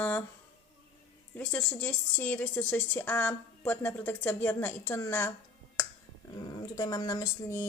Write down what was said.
230, 230a, płatna protekcja bierna i czynna. Tutaj mam na myśli